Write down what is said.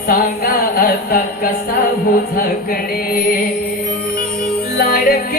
सांगा आता कसा हो झाकणे लाडके.